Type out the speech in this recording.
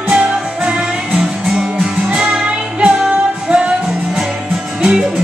Your crying, I ain't your trouble.